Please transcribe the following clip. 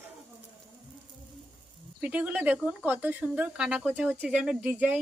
পিঠেগুলো দেখুন কত সুন্দর কানাকোচা হচ্ছে, যেন ডিজাইন।